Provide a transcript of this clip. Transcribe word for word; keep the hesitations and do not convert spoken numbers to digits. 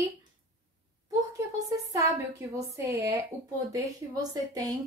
Porque você sabe o que você é, o poder que você tem.